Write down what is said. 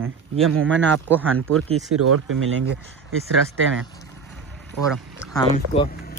ये अमूमन आपको खानपुर की इसी रोड पे मिलेंगे, इस रास्ते में। और हम इसको।